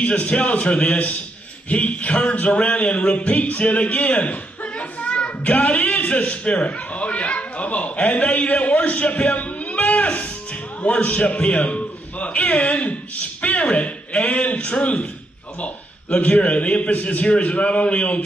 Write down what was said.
Jesus tells her this, he turns around and repeats it again. God is a spirit. Oh, yeah. Come on. And they that worship him must worship him in spirit and truth. Come on. Look here, the emphasis here is not only on